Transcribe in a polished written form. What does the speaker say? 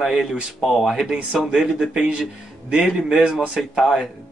Ele, o Spawn. A redenção dele depende dele mesmo aceitar.